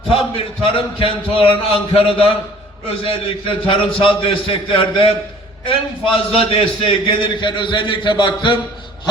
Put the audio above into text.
Tam bir tarım kenti olan Ankara'da özellikle tarımsal desteklerde en fazla desteği gelirken özellikle baktım.